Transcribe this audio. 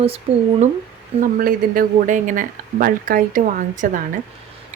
സ്പൂണും നമ്മൾ ഇതിന്റെ കൂടെ ഇങ്ങനെ ബൾക്കായിട്ട് വാങ്ങിച്ചതാണ്.